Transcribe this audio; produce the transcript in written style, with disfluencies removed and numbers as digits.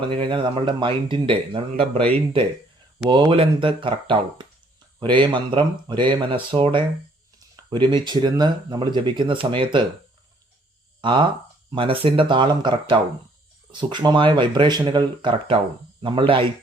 പറഞ്ഞു കഴിഞ്ഞാൽ നമ്മളുടെ മൈൻഡിന്റെ, നമ്മളുടെ ബ്രെയിനിന്റെ വേവ് ലെങ്ത് കറക്റ്റാവും. ഒരേ മന്ത്രം ഒരേ മനസ്സോടെ ഒരുമിച്ചിരുന്ന് നമ്മൾ ജപിക്കുന്ന സമയത്ത് ആ മനസ്സിന്റെ താളം കറക്റ്റാവും, സൂക്ഷ്മമായ വൈബ്രേഷനുകൾ കറക്റ്റാവും, നമ്മളുടെ.